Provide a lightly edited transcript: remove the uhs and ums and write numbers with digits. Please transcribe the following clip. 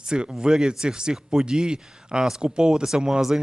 Вирів цих всіх подій, скуповуватися в магазині.